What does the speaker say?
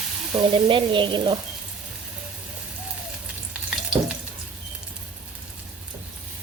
এটা মেলিয়ে গেল।